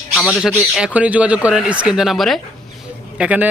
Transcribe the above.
আমাদের সাথে এখনই যোগাযোগ করেন স্ক্রিন নাম্বারে। এখানে।